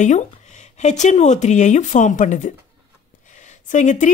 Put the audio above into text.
HNO3ஐயும் form பண்ணுது. So இங்கே 3.